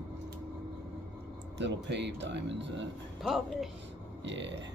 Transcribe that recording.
Little pave diamonds in it. Pave. Yeah.